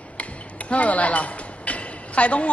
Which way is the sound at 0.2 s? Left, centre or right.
Left.